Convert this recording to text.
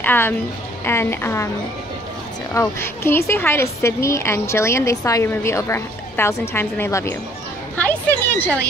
Can you say hi to Sydney and Jillian? They saw your movie over 1,000 times and they love you. Hi, Sydney and Jillian.